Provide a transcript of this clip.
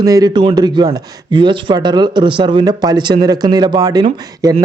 നേരിട്ടുകൊണ്ടിരിക്കുകയാണ്. US federal റിസർവിന്റെ പലിശ നിരക്ക് നിലപാടിനും എണ്ണ